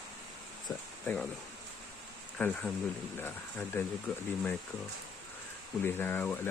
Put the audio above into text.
Tengok tu. Alhamdulillah, ada juga 5 ekor. Boleh lah rawat.